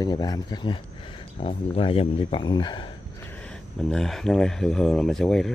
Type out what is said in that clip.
Ngày ba cắt nha. Hôm qua giờ mình đi bận, mình năm nay thường thường là mình sẽ quay rất.